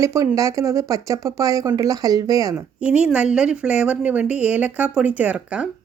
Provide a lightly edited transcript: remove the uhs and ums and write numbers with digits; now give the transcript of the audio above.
ഇപ്പോൾ ഉണ്ടാക്കുന്നത് പച്ചപ്പപ്പായ കൊണ്ടുള്ള ഹൽവയാണ്. ഇനി നല്ലൊരു ഫ്ലേവറിന് വേണ്ടി ഏലക്കാപ്പൊടി ചേർക്കാം.